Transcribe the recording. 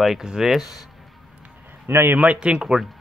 Like this. Now you might think we're